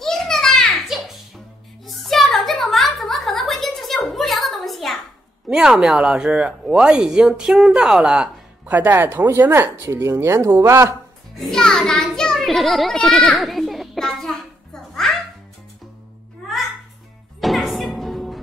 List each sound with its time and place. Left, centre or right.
0.0 s a sound: centre
0.8 s music: centre
1.9 s a sound: centre
5.5 s speech: centre
8.6 s a woman's voice: right
11.3 s children playing: centre
17.4 s music: centre